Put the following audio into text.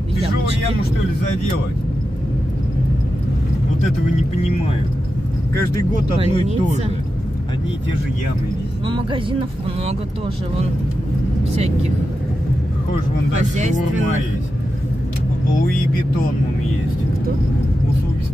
Тяжелую яму, что ли, заделать? Вот этого не понимаю. Каждый год одно и то же. Одни и те же ямы везде. Но магазинов много тоже, вон всяких. Хошь, вон даже шаурма есть. Луи Битон вон есть. Кто? Услуги.